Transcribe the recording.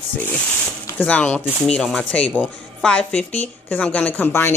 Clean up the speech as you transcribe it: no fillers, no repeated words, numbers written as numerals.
See, because I don't want this meat on my table. $5.50, because I'm going to combine